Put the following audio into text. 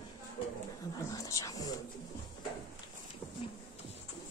Благодарам.